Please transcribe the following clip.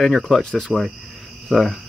And your clutch this way. So.